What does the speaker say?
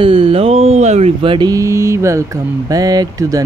Hello everybody, welcome back to the